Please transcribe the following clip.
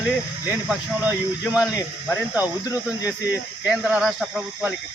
లేని పక్షంలో ఈ ఉద్యమాల్ని మరింత ఉధృతం చేసి కేంద్ర రాష్ట్ర ప్రభుత్వాలకి.